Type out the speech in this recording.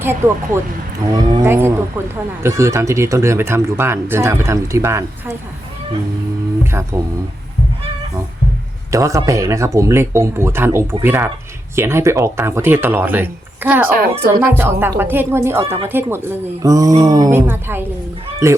ค่ตัวคน อ๋อ ได้แค่ตัวคนเท่านั้น ก็คือทางที่ดีต้องเดินไปทำอยู่บ้าน เดินทางไปทำอยู่ที่บ้าน ใช่ค่ะ อืมครับผมเนาะแต่ว่าก็แปลกนะครับผมเลของค์ปู่ท่านองค์ปู่พิราบ เขียนให้ไปออกต่างประเทศตลอดเลย ค่ะออกส่วนมากจะออกต่างประเทศงวดนี้ออกต่างประเทศหมดเลย อ๋อ ไม่มาไทยเลย เลข